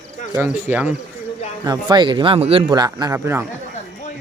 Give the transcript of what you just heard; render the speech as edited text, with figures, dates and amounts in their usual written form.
เครื่องเสียง นะครับไฟก็ที่มามืออื่นพุ่นละนะครับพี่น้อง